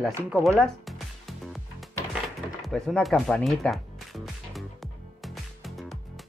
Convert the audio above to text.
Las 5 bolas, pues una campanita.